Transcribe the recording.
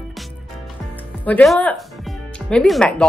我觉得 maybe McDonald's。